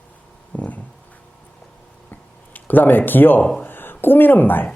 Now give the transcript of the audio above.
그 다음에 기역, 꾸미는 말.